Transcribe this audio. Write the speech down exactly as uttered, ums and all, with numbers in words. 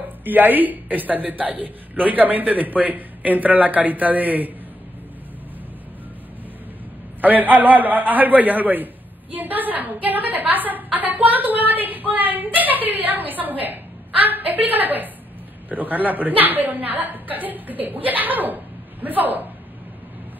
Y ahí está el detalle. Lógicamente después entra la carita de... A ver, hazlo, hazlo, haz algo ahí, haz algo ahí. Y entonces, Ramón, ¿qué es lo que te pasa? ¿Hasta cuándo tú me vas a tener con la bendita escribidera con esa mujer? Ah, explícame pues. Pero Carla, pero... Nada, pero nada, cállate, que te voy a dar, Ramón. Hazme el favor.